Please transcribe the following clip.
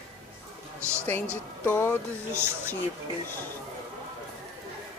Tem de todos os tipos.